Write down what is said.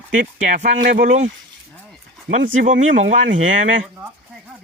ติดแก่ฟังได้บ่ลุง มันสิบ่มีหม่องหว่านแหแหม